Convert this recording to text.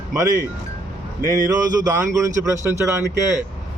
మరి నేను ఈరోజు దాని గురించి ప్రశ్నించడానికే.